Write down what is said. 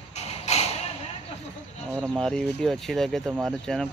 और हमारी वीडियो अच्छी लगे तो हमारे चैनल।